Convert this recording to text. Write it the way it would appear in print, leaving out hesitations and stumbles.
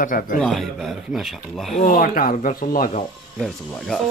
الله يبارك ما شاء الله. واه تعرف فيرس اللاقا. فيرس اللاقا.